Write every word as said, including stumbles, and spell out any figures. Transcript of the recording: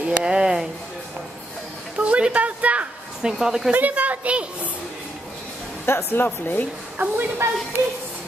Yay. But what about that? Think Father Christmas? What about this? That's lovely. And what about this?